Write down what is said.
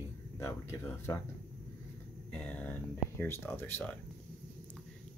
That would give an effect. And here's the other side.